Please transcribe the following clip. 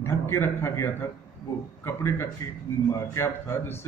ढक के रखा गया था, वो कपड़े का कैप था जिससे।